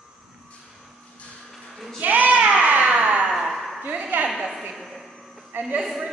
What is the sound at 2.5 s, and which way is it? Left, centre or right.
Music, right.